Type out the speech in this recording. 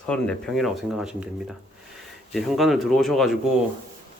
34평이라고 생각하시면 됩니다. 이제 현관을 들어오셔가지고.